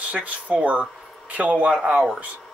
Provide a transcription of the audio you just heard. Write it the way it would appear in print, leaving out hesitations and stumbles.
64 kilowatt hours.